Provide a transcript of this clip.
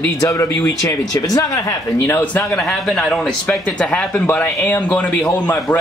The WWE Championship. It's not going to happen, you know, it's not going to happen. I don't expect it to happen, but I am going to be holding my breath.